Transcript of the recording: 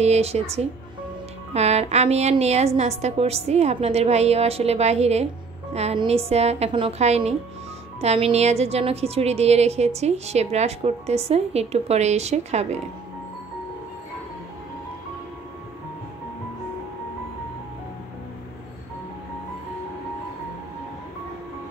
এসেছি। আর আমি আর নিয়াজ নাস্তা করছি, আপনাদের ভাইও আসলে বাহিরে, আর নিসা এখনও খায়নি। তা আমি নিয়াজের জন্য খিচুড়ি দিয়ে রেখেছি, সে ব্রাশ করতেছে, একটু পরে এসে খাবে।